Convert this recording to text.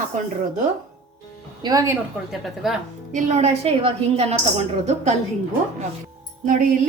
ಹಾಕೊಂಡಿರೋದು. ಇವಾಗ ಏನು ಹುರ್ಕೊಳ್ತೀಯ ಪ್ರತಿಭಾ? ಇಲ್ಲಿ ನೋಡಾಶೆ, ಇವಾಗ ಹಿಂಗನ್ನ ತಗೊಂಡಿರೋದು, ಕಲ್ ಹಿಂಗು. ನೋಡಿ ಇಲ್ಲಿ.